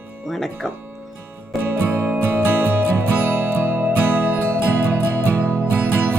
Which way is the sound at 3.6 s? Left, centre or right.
Right.